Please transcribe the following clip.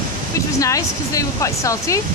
which was nice because they were quite salty.